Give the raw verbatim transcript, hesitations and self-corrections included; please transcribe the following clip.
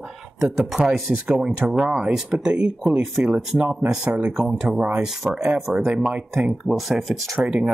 that the price is going to rise, but they equally feel it's not necessarily going to rise forever. They might think, well, say if it's trading at